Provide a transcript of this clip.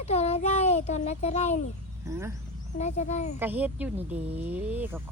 ตัวนั้นได้ ตัวนั้นจะได้นี่ ฮะ น่าจะได้ ก็เฮ็ดอยู่นี่เด้ก็